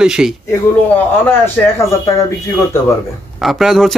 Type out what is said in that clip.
সেই এগুলো অনায়াসে 1000 টাকা বিক্রি করতে পারবে। আপনারা ধরছেন।